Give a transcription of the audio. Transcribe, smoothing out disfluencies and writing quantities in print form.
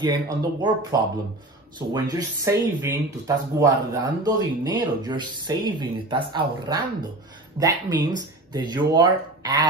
Again, on the word problem. So when you're saving, tú estás guardando dinero. You're saving, estás ahorrando. That means that you are